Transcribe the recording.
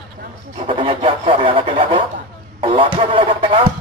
Sepertinya Jansar yang akan diambil. Lakukan di bagian tengah.